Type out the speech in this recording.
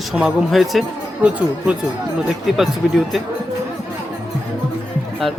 সমাগম হয়েছে প্রচুর প্রচুর, তোমরা দেখতেই পাচ্ছ ভিডিওতে। আর